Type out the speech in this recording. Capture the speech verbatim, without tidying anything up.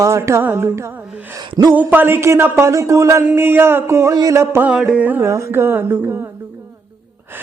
పాఠాలు, నువ్వు పలికిన పలుకులన్నీ ఆ కోయిల పాడే రాగాలు.